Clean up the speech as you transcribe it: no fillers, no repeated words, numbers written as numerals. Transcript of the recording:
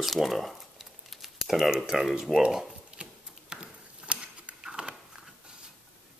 This one a 10 out of 10 as well.